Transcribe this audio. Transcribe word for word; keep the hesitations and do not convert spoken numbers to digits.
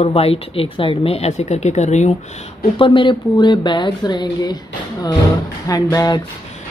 White एक side में, ऐसे करके कर रही हूँ। ऊपर मेरे पूरे बैग्स रहेंगे, हैंड बैग्स।